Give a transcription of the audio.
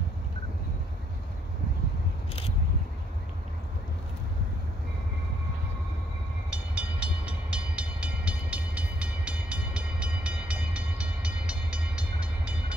(no speech)